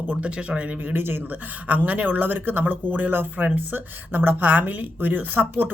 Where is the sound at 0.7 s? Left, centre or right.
Right.